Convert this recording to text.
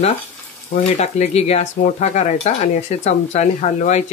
ना पोहे टाकले की गॅस मोठा करायचा आणि असे चमचाने हलवायचे.